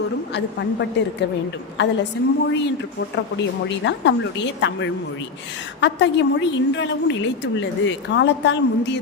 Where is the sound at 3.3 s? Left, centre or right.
Left.